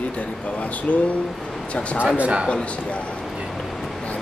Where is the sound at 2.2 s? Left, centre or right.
Right.